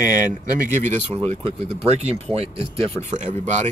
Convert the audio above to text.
And let me give you this one really quickly. The breaking point is different for everybody.